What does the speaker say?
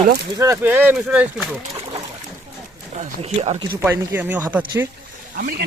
মিশে রাখবি, এই মিশে রাখিস কিন্তু। দেখি আর কিছু পাই নাকি, আমিও হাতাচ্ছি।